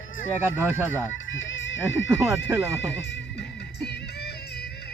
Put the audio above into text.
টাকা 10,000 কমাতে হলো।